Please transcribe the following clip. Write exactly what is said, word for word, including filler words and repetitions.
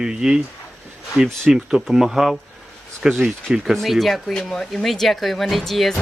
Їй і всім, хто допомагав. Скажіть кілька Ми слів. дякуємо, і ми дякуємо, Надія.